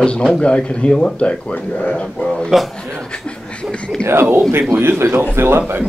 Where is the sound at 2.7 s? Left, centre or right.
Centre.